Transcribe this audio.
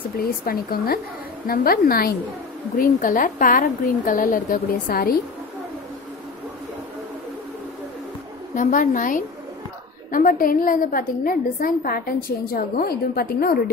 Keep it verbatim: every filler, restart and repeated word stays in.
Place பண்ணிக்கோங்க. Number nine green colour, parrot green கலரில் இருக்கக்கூடிய saree. Number nine. Number டென்லேருந்து பார்த்தீங்கன்னா design pattern change ஆகும். இது பார்த்தீங்கன்னா ஒரு.